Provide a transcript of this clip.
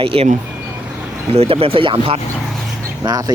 IM หรือจะเป็นสยามพัฒน์ นะ